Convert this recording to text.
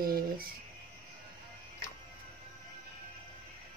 Wis.